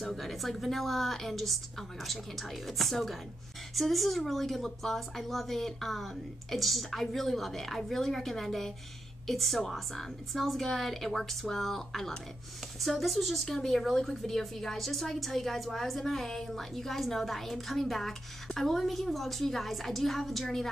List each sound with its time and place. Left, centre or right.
0.0 s speech: centre